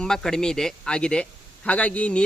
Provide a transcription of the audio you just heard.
ತುಂಬ ಕಡಿಮೆ ಆಗಿದೆ. ಹಾಗಾಗಿ.